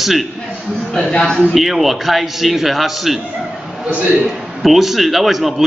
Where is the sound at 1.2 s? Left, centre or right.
Centre.